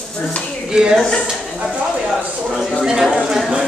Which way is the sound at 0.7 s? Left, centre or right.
Centre.